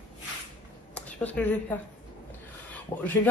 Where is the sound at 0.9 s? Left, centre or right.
Centre.